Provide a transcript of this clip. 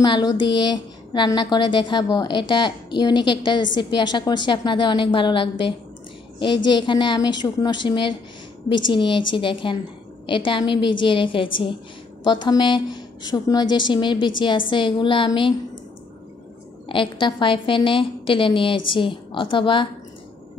আলু দিয়ে রান্না করে দেখাবো। এটা ইউনিক একটা রেসিপি, আশা করছি আপনাদের অনেক ভালো লাগবে। এই যে এখানে আমি শুকনো শিমের বিচি নিয়েছি, দেখেন এটা আমি ভিজিয়ে রেখেছি। প্রথমে শুকনো যে শিমের বিচি আছে এগুলো আমি একটা ফ্রাই প্যানে টেলে নিয়েছি, অথবা